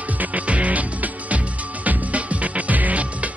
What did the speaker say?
(no speech)